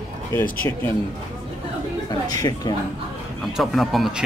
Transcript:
It is chicken and chicken. I'm topping up on the chicken.